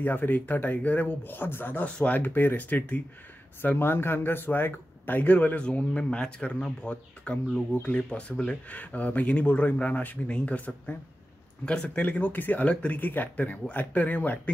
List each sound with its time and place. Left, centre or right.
0.0 s speech: left
1.9 s speech: centre
5.7 s speech: centre